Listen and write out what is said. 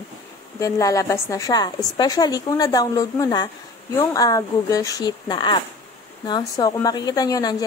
Then, lalabas na siya. Especially kung na-download mo na yung Google Sheet na app. No? So, kung makikita nyo, nandiyan.